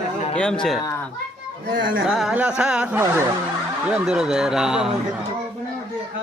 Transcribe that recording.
કેમ છે? અલા સા હાથમાં છે. કેમ ધીરુભાઈ? રામ.